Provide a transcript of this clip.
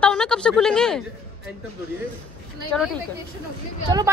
बताओ ना कब से खुलेंगे? चलो ठीक है, चलो।